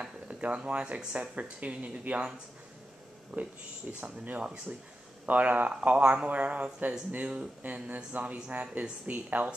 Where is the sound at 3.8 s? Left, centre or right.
Right.